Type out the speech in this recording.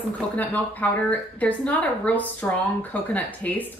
Some coconut milk powder. There's not a real strong coconut taste.